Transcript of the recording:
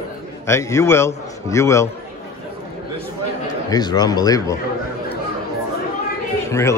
Hey, you will. You will. These are unbelievable. Really.